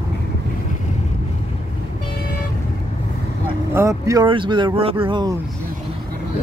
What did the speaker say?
Up yours with a rubber hose.